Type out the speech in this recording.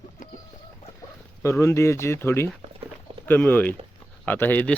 रुंदी याची थोडी कमी होईल. आता हे.